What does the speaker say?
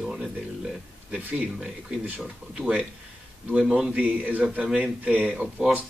Del film, e quindi sono due mondi esattamente opposti.